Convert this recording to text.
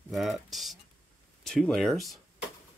That two layers.